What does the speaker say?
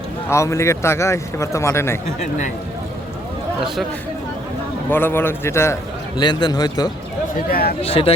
আওয়ামী লীগের টাকা এবার তো মাঠে নাই। দর্শক, বড় বড় যেটা লেনদেন হইতো সেটা।